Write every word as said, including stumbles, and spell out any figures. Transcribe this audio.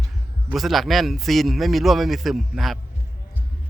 บูสลักแน่นซีลไม่มีรั่วไม่มีซึมนะครับ